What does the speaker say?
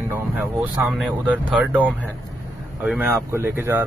डोम है, वो सामने उधर थर्ड डोम है। अभी मैं आपको लेके जा रहा।